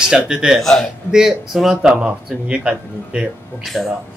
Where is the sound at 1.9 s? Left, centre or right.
Centre.